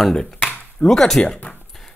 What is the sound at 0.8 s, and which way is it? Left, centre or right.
Speech, centre.